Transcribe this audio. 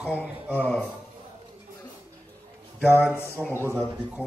Become dads, some of us have become.